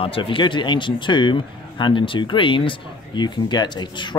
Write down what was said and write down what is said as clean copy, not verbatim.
So if you go to the ancient tomb, hand in 2 greens, you can get a